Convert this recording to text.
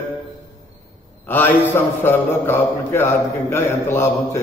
ఆ 5 సంవత్సరాల్లో కాపులకి ఆర్థికంగా ఎంత లాభం